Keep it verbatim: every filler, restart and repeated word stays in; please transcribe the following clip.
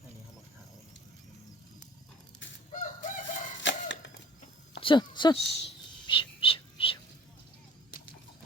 อันนี้เขามักเถา เชอะเชอะ.